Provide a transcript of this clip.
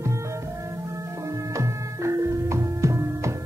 (no speech)